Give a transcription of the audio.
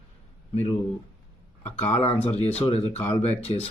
మీరు ఆ call answer చేసో లేదా కాల్ బ్యాక్ చేసో.